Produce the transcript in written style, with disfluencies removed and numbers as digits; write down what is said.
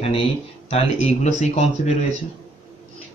এখানে, তাহলে এইগুলো সেই কনসেপ্টে রয়েছে।